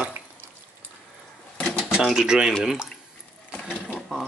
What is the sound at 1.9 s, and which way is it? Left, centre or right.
Speech, centre.